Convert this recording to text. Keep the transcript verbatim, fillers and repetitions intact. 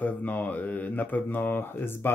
Pewno, na pewno zbada.